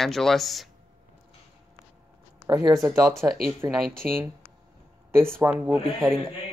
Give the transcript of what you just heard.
Angeles. Right here is a Delta A319. This one will be heading